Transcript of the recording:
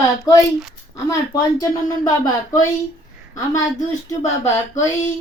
কই আমার পঞ্চানন বাবা কই, আমার দুষ্টু বাবা কই?